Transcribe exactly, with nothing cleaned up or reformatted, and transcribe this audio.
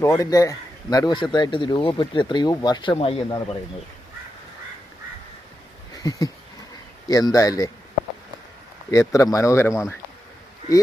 റോഡിന്റെ നടുവശത്തായിട്ട് ഇത് രൂപപ്പെട്ടിട്ട് എത്രയോ വർഷമായി എന്നാണ് പറയുന്നത്. എന്താ അല്ലേ, എത്ര മനോഹരമാണ്. ഈ.